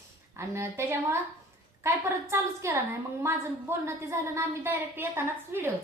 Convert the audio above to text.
आणि त्याच्यामुळं काय परत चालूच केला नाही. मग माझं बोलणं ते झालं ना, आम्ही डायरेक्ट येतानाच व्हिडिओ.